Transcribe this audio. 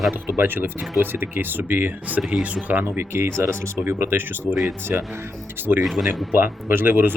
Багато хто бачили в Тіктоці такий собі Сергій Суханов, який зараз розповів про те, що створюють вони УПА. Важливо розуміти.